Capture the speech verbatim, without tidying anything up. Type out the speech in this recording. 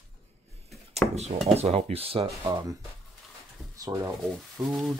This will also help you set, um, sort out old food.